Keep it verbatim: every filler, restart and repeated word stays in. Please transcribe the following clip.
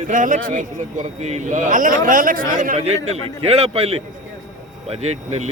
ಗೃಹಲಕ್ಷ್ಮಿ. ಹಣಕಾಸಿನ ಕೊರತೆ ಇಲ್ಲ. ಅಲ್ಲಲ್ಲ, ಗೃಹಲಕ್ಷ್ಮಿ. ಬಜೆಟ್ನಲ್ಲಿ ಕೇಳಪ್ಪ, ಇಲ್ಲಿ ಬಜೆಟ್ನಲ್ಲಿ.